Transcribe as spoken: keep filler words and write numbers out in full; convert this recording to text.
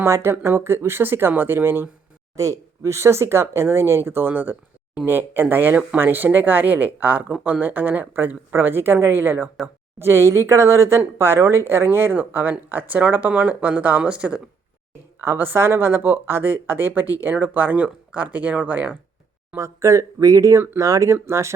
മാറ്റം നമുക്ക് വിശ്വസിക്കാമോ തിരുമേനി? അതെ, വിശ്വസിക്കാം എന്ന് തന്നെ എനിക്ക് തോന്നുന്നത്. പിന്നെ എന്തായാലും മനുഷ്യന്റെ കാര്യമല്ലേ, ആർക്കും ഒന്ന് അങ്ങനെ പ്രവചിക്കാൻ കഴിയില്ലല്ലോ. ജയിലിൽ കിടന്നൊരുത്തൻ പരോളിൽ ഇറങ്ങിയായിരുന്നു. അവൻ അച്ഛനോടൊപ്പമാണ് വന്ന് താമസിച്ചത്. അവസാനം വന്നപ്പോൾ അത് അതേപ്പറ്റി എന്നോട് പറഞ്ഞു. കാർത്തികേയനോട് പറയണം. മക്കൾ വീടിനും നാടിനും നാശം.